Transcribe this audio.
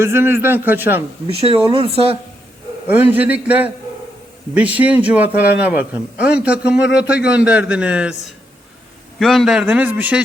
Gözünüzden kaçan bir şey olursa öncelikle beşiğin cıvatalarına bakın. Ön takımı rota gönderdiniz. Gönderdiniz, bir şey.